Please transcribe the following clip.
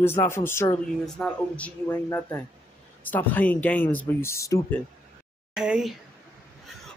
Is not from Shirley. You is not OG. You ain't nothing. Stop playing games, bro. You stupid. Hey.